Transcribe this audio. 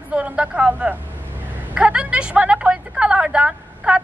Zorunda kaldı. Kadın düşmanı politikalardan.